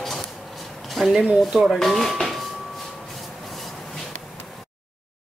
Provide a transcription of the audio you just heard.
മല്ലി മൂത്ത് തുടങ്ങി.